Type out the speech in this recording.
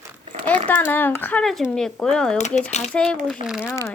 일단은 칼을 준비했고요. 여기 자세히 보시면.